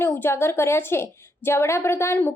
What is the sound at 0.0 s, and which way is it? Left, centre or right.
Speech, left.